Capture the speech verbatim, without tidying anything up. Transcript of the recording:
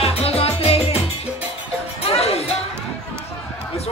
We gaan drinken.